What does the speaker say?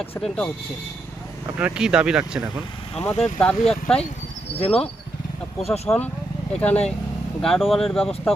অ্যাক্সিডেন্টটা হচ্ছে। আপনারা কি দাবি রাখছেন এখন? আমাদের দাবি একটাই, যেন প্রশাসন এখানে গার্ডওয়ালের ব্যবস্থা।